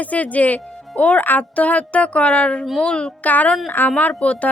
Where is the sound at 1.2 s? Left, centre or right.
Left.